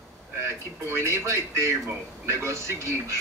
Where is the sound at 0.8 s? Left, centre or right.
Right.